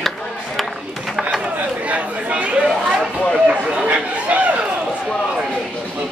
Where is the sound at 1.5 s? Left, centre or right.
Right.